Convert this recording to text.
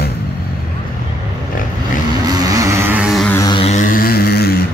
(no speech)